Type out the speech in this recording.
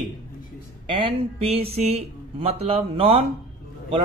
NPC मतलब non.